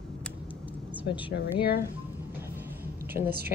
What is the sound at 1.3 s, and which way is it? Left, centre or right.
Speech, left.